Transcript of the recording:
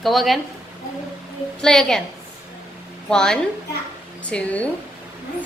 Go again. Play again. 1, 2.